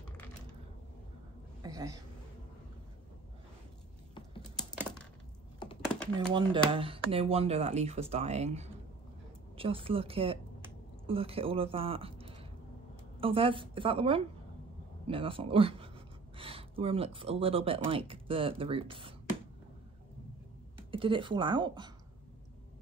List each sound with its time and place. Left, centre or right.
1.6 s a sound: centre
4.6 s computer keyboard: centre
6.1 s a man's voice: centre
20.9 s speech: centre